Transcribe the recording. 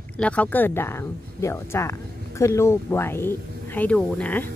แล้วเขาเกิดด่าง เดี๋ยวจะขึ้นรูปไว้ให้ดูนะ